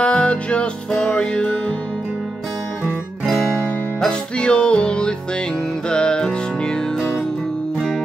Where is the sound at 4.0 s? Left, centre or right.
Centre.